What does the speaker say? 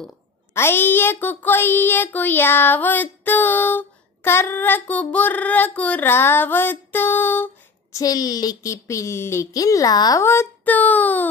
అయ్యకు కొయ్యకు యావత్తు, కర్రకు బుర్రకు రావత్తు, చెల్లికి పిల్లికి లావత్తు.